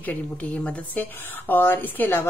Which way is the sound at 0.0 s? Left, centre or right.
Left.